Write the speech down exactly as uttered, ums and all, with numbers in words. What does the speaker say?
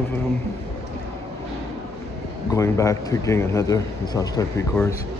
Going back to getting another massage therapy course.